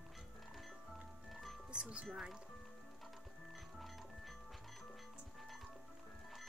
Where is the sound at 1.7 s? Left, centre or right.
Right.